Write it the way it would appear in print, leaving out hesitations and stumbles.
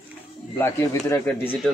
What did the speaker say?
ব্ল্যাকের ভিতরে একটা ডিজিটাল।